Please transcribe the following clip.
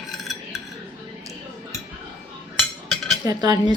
แต่ตอนนี้